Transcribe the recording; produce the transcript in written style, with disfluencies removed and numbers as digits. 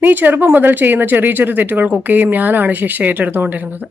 നീ ചെറുപ്പം മുതൽ ചെയ്യുന്ന ചെറിയ ചെറിയ തെറ്റുകൾക്കൊക്കെയും ഞാനാണ് ശിക്ഷ ഏറ്റെടുത്തുകൊണ്ടിരുന്നത്.